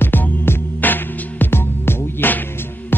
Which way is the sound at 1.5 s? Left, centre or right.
Left.